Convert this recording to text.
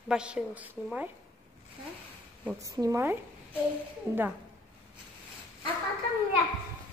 Бахилу снимай. Вот снимай. Да. А потом я.